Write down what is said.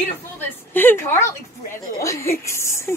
Beautiful this garlic bread looks.